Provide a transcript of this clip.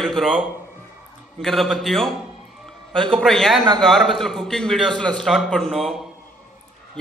இருக்கிறோம்ங்கிறத பற்றியும், அதுக்கப்புறம் ஏன் நாங்கள் ஆரம்பத்தில் குக்கிங் வீடியோஸில் ஸ்டார்ட் பண்ணோம்.